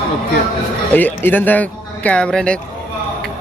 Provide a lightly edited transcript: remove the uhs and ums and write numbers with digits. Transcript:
ഇതെന്താ ക്യാമറേന്റെ?